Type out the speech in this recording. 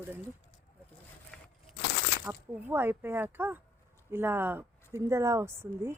చూడండి, ఆ పువ్వు అయిపోయాక ఇలా పిందెలా వస్తుంది.